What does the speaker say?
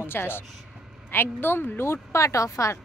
একদম লুটপাট অফার।